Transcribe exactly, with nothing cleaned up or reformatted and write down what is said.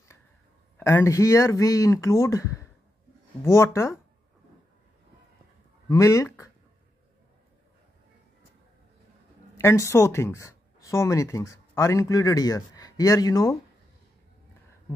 And here we include water, milk, and so things, so many things are included here. Here you know.